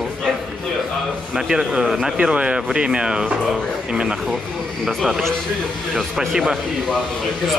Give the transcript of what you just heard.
На первое время именно достаточно. Все, спасибо.